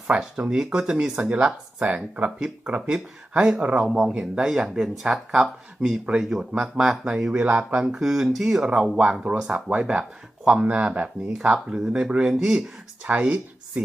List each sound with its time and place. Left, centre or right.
0.1 s speech: centre
13.1 s speech: right